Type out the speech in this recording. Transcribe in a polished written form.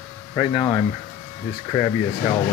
Right now I'm just crabby as hell.